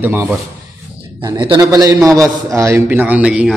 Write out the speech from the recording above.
Mga boss. Yan, ito na pala yun mga boss, yung pinakang naging